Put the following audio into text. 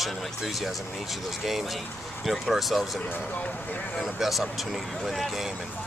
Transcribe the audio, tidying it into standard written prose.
And enthusiasm in each of those games, and put ourselves in the best opportunity to win the game. And